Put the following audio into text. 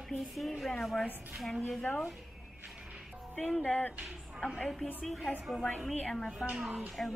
PC when I was 10 years old. Think that MAPC has provided me and my family a